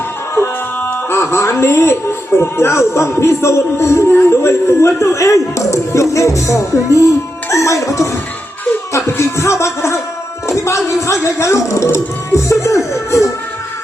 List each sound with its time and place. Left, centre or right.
1.1 s speech: left
7.5 s music: left
8.9 s speech: left